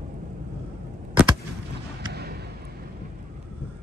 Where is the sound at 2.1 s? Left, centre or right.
Right.